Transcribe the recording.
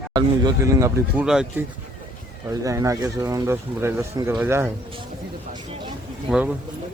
બારમી જ્યોતિર્લિંગ આપણી પૂરા હતી. હવે જાય નાગેશ્વર દર્શન, બધા દર્શન કરવા જાય, બરોબર.